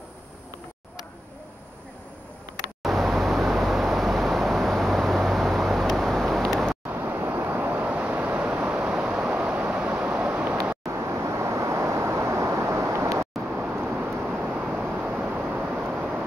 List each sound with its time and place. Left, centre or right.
2.8 s vehicle: centre
6.9 s vehicle: right
10.9 s vehicle: right
13.5 s vehicle: centre